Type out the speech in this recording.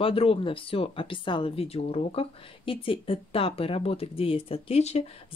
Подробно все описала в видеоуроках. И те этапы работы, где есть отличия,